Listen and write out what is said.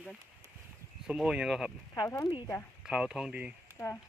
ส้มโอหยังก็ครับ ขาวท้องดีจ้ะ ขาวทองดี จ้ะ